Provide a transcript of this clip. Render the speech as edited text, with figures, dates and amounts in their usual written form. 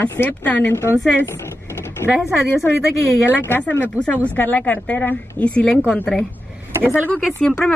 Aceptan. Entonces, gracias a Dios, ahorita que llegué a la casa me puse a buscar la cartera y sí la encontré. Es algo que siempre me